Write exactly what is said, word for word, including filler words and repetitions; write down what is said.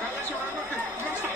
大栄翔がうまくいきました。